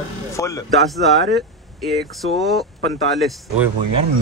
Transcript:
Full 10,145। ओए होए यार।